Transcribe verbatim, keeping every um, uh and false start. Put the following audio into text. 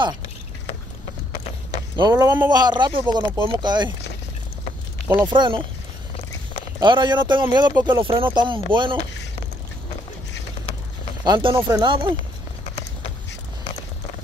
No lo vamos a bajar rápido porque no podemos caer con los frenos. Ahora yo no tengo miedo porque los frenos están buenos. Antes no frenaban.